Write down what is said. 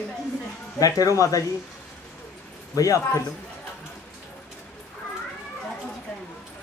बैठे रहो माता जी। भैया आप खेलो।